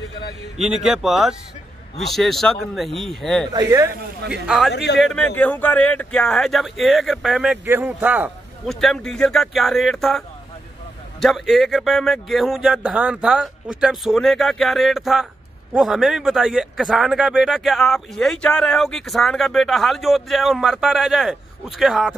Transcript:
इनके पास विशेषज्ञ नहीं है। बताइए कि आज की डेट में गेहूं का रेट क्या है? जब 1 रुपए में गेहूं था उस टाइम डीजल का क्या रेट था? जब 1 रुपए में गेहूं या धान था उस टाइम सोने का क्या रेट था? वो हमें भी बताइए। किसान का बेटा, क्या आप यही चाह रहे हो कि किसान का बेटा हल जोत जाए और मरता रह जाए, उसके हाथ?